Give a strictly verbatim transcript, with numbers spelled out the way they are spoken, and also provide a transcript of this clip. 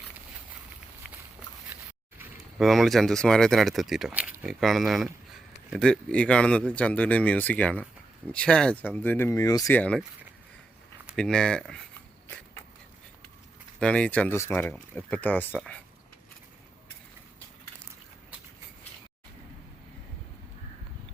അപ്പോൾ നമ്മൾ ചന്തു സ്മാരകത്തിനടുത്തെത്തിട്ടോ. ഈ കാണുന്നതാണ് ഇത്, ഈ കാണുന്നത് ചന്തുവിന്റെ മ്യൂസിക്കാണ്. ഛേ, ചന്തുവിന്റെ മ്യൂസിയാണ്. പിന്നെ ഇതാണ് ഈ ചന്തു സ്മാരകം ഇപ്പോഴത്തെ അവസ്ഥ.